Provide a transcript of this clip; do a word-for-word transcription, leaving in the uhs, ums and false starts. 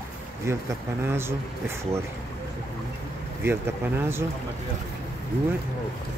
Via il tappanaso e fuori. Via il tappanaso. Due.